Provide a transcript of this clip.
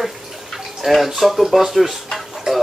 And Suckle Busters.